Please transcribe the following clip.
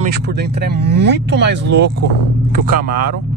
Por dentro é muito mais louco que o Camaro.